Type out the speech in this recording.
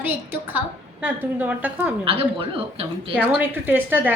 একটু খাও। না, তুমি তোমারটা খাও, আমি আগে বলো কেমন টেস্ট। কেমন একটু টেস্টটা।